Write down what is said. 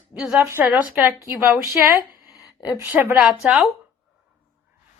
Zawsze rozkrakiwał się, przewracał.